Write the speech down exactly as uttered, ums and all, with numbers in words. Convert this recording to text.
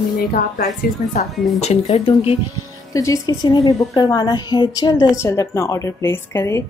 मिलेगा। प्राइसेस मैं साथ में मेंशन कर दूंगी, तो जिस किसी ने भी बुक करवाना है जल्द अज जल्द अपना ऑर्डर प्लेस करे।